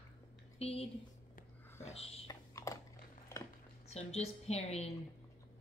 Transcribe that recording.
Feed fresh. So I'm just pairing.